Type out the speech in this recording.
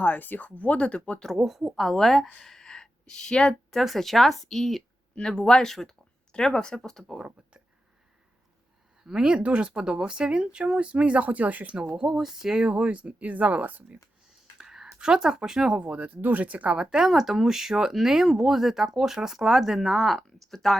Їх вводити потроху, але ще це все час і не буває швидко. Треба все поступово робити. Мені дуже сподобався він чомусь, мені захотілося щось нового, ось я його і завела собі. В шоцах почну його вводити. Дуже цікава тема, тому що ним буде також розклади на питання.